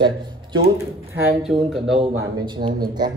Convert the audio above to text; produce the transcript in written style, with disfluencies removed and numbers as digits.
ជូនថែមជូនកាដូបាទមានឆ្នាំងមានកាស។